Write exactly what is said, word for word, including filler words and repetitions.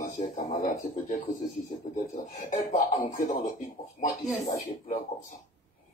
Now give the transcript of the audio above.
Ancien camarade, c'est peut-être ceci, c'est peut-être cela. Elle va entrer dans le inbox. Moi, ici, Yes. là, j'ai plein comme ça.